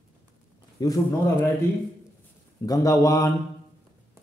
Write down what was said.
You should know the variety Ganga 1.